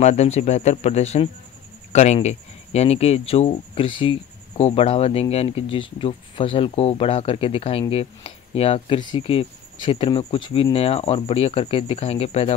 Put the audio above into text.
माध्यम से बेहतर प्रदर्शन करेंगे। यानी कि जो कृषि को बढ़ावा देंगे, यानी कि जो फसल को बढ़ा करके दिखाएंगे या कृषि के क्षेत्र में कुछ भी नया और बढ़िया करके दिखाएंगे, पैदा।